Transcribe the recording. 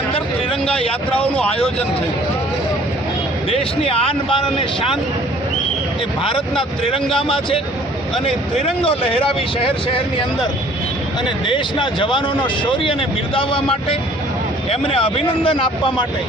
અંદર ત્રિરંગા યાત્રાઓનું આયોજન થયું. દેશની આન બાન અને શાન એ ભારતના ત્રિરંગામાં છે અને ત્રિરંગો લહેરાવી શહેર શહેરની અંદર અને દેશના જવાનોનો શૌર્યને બિરદાવવા માટે, એમને અભિનંદન આપવા માટે.